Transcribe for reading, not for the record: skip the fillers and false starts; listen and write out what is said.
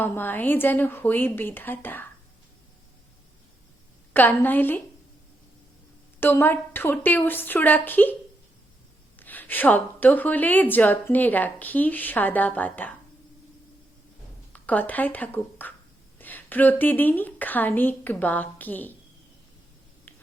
ক্ষমায় যেন হই বিধাতা। কান্না এলে তোমার ঠোঁটে অশ্রু রাখি, শব্দ হলে যত্নে রাখি সাদা পাতা। কথায় থাকুক প্রতিদিনই খানিক বাকি।